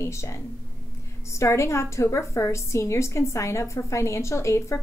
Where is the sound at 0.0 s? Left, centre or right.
Left.